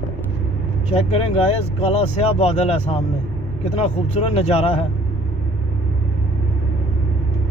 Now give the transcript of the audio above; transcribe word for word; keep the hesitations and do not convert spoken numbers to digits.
Check करें guys, काला स्याह बादल है सामने, कितना खूबसूरत नज़ारा है।